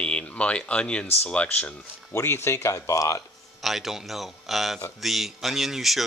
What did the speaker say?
My onion selection. What do you think I bought? I don't know. The onion you showed.